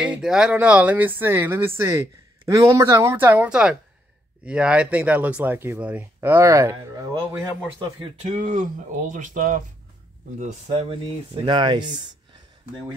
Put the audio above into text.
I don't know. Let me see. Let me see. Let me one more time. One more time. One more time. Yeah, I think that looks like you, buddy. All right. All right. Well, we have more stuff here too. Older stuff from the 70s, 60s. Nice. Then we